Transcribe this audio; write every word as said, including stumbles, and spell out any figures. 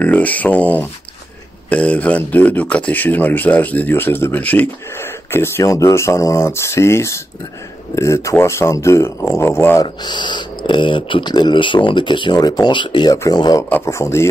Leçon vingt-deux du catéchisme à l'usage des diocèses de Belgique, question deux cent quatre-vingt-seize, trois cent deux. On va voir euh, toutes les leçons de questions-réponses et après on va approfondir.